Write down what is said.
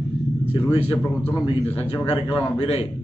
తెలుగుదేశం ప్రభుత్వంలో మీకు సంక్షేమ కార్యక్రమం మీరే.